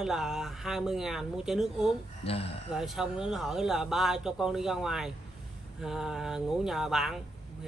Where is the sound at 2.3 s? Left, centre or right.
Centre.